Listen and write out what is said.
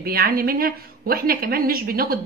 بيعاني منها، وإحنا كمان مش بناخد.